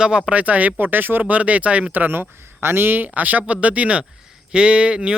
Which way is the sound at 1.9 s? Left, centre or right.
Right.